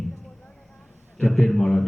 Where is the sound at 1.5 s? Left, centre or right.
Centre.